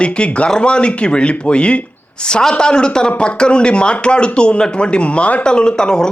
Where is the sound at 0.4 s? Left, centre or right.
Left.